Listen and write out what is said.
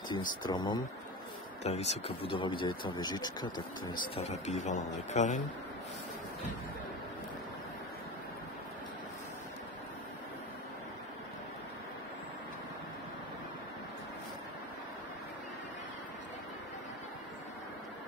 Tým stromom, tá vysoká budova, kde je tá vežička, tak to je stará bývalá lekáreň.